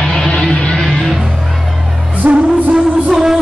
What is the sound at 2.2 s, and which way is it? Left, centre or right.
Music, right.